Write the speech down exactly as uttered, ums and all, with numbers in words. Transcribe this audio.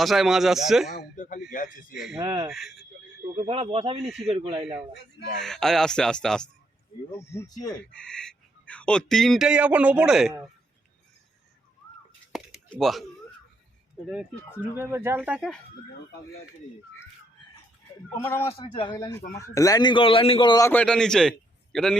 আশায় মাছ আসছে। হ্যাঁ, তোকে বড় বসাবি নি ছিপের গোড়াইলা ওরা। আরে আস্তে আস্তে আস্তে। ও তিনটেই এখন ওপরে। হ্যাঁ। বাহ। এটা কি খুলবে এবার জালটাকে? ল্যান্ডিং করো, ল্যান্ডিং করো, রাখো এটা নিচে, এটা।